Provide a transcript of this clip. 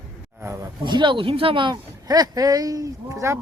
아, 부시라고 힘삼아. 헤헤이.